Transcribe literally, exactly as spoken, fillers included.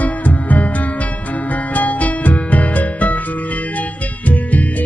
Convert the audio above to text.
(no speech)